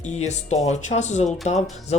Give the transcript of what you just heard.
І з того часу залутав.